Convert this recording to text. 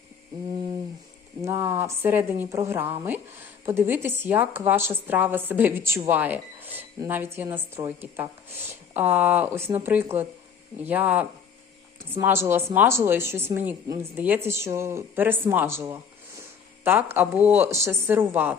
На всередині програми подивитись, як ваша страва себе відчуває. Навіть є настройки. Так. Ось, наприклад, я смажила, смажила, і щось мені здається, що пересмажила. Так, або ще сирувато.